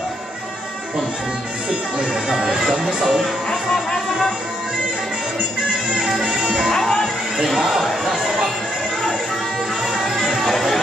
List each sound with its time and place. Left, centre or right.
2.2 s speech: centre
2.8 s speech: right
6.2 s music: right
6.7 s music: centre
7.4 s speech: centre